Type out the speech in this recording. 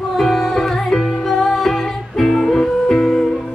One, but